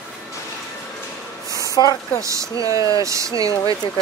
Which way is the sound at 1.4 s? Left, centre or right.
Right.